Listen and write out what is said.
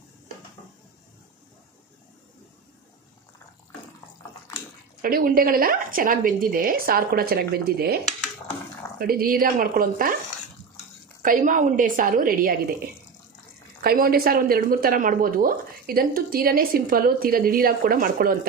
ನೋಡಿ, ಉಂಡೆಗಳೆಲ್ಲ ಚೆನ್ನಾಗಿ ಬೆಂದಿದೆ, ಸಾರು ಕೂಡ ಚೆನ್ನಾಗಿ ಬೆಂದಿದೆ. ನೋಡಿ, ದಿಢೀರಾಗಿ ಮಾಡ್ಕೊಳ್ಳೋಂಥ ಕೈಮಾ ಉಂಡೆ ಸಾರು ರೆಡಿಯಾಗಿದೆ. ಕೈಮಾ ಉಂಡೆ ಸಾರು ಒಂದು 2-3 ಥರ ಮಾಡ್ಬೋದು. ಇದಂತೂ ತೀರನೇ ಸಿಂಪಲು, ತೀರಾ ದಿಢೀರಾಗಿ ಕೂಡ ಮಾಡ್ಕೊಳ್ಳುವಂಥ.